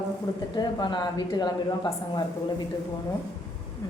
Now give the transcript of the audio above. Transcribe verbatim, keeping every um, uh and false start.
கொடுத்துட்டு இப்போ நான் வீட்டுக்கு கிளம்பிடுவேன். பசங்க வரத்துக்குள்ளே வீட்டுக்கு போகணும்.